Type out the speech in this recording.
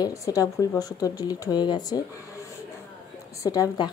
সেটা ভুলবশত ডিলিট হয়ে গেছে, সেটা।